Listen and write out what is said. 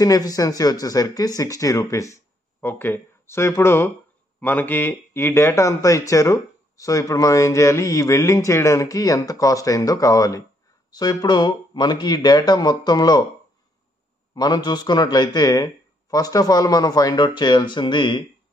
Efficiency వచ్చేసరికి 60 rupees. Okay, so ఇప్పుడు మనకి ఈ డేటా అంతా ఇచ్చారు. సో ఇప్పుడు మనం ఏం చేయాలి, ఈ వెల్డింగ్ చేయడానికి ఎంత కాస్ట్ అయిందో కావాలి. సో ఇప్పుడు మనకి ఈ డేటా మొత్తంలో మనం చూసుకున్నట్లయితే first of all మనం ఫైండ్ అవుట్ చేయాల్సింది